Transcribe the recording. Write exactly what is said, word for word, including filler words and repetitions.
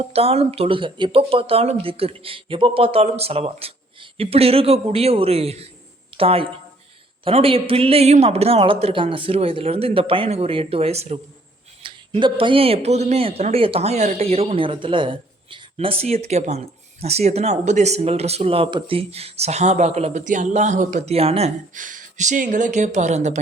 பார்த்தாலும் தொழுகை, எப்போ பார்த்தாலும் திக்ர், எப்போ பார்த்தாலும் ஸலவாத். இப்படி இருக்கக்கூடிய ஒரு தாய் தன்னுடைய பிள்ளையும் அப்படி தான் வளர்த்துருக்காங்க சிறு வயதுலேருந்து. இந்த பையனுக்கு ஒரு எட்டு வயசு இருக்கும். இந்த பையன் எப்போதுமே தன்னுடைய தாயார்கிட்ட இரவு நேரத்தில் நசியத் கேட்பாங்க. நசியத்னா உபதேசங்கள், ரசூல்லாவை பற்றி, சஹாபாக்களை பற்றி, அல்லாஹ்வை பற்றியான விஷயங்களை கேட்பார் அந்த பையன்.